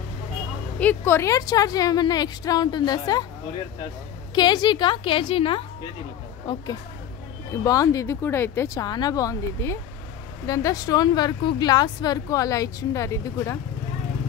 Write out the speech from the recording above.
ఈ courier charge ఏమన్నా extra ఉంటుందా sir? Courier charge. కేజీకా? కేజీనా? KG. Okay, బాగుంది ఇది కూడా అయితే చాలా బాగుంది ఇది. ఇదంతా stone work, glass work అలా ఇచ్చిండారు ఇది కూడా.